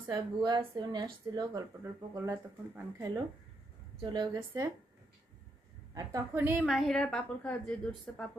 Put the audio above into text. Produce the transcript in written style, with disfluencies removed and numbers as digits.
বুয়া আছে, উনি আসছিল, গল্প টল্প করলা, তখন পান খাইলো, চলেও গেছে। আর তখনই মাহিরার পাপড় খাওয়ার যে দূরছে পাপড়।